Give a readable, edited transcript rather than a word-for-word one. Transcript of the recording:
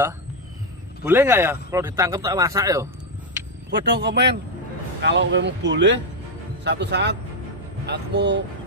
Boleh nggak ya kalau ditangkap tak masak yo? Coba dong komen. Kalau memang boleh, satu saat aku mau.